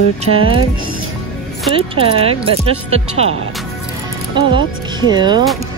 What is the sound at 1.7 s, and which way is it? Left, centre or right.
Speech, centre.